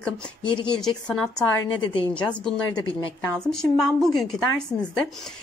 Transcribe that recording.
Yeri gelecek sanat tarihine de değineceğiz. Bunları da bilmek lazım. Şimdi ben bugünkü dersimizde